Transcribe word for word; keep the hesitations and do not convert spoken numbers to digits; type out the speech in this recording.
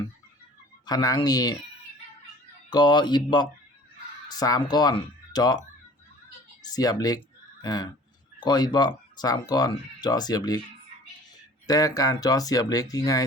ผนังนี้ ก่ออิฐบล็อก สามก้อนเจาะ เสียบเหล็กอ่าก่ออิฐบล็อกสามก้อนเจาะเสียบเหล็ก แต่การเจาะเสียบเหล็กที่ง่าย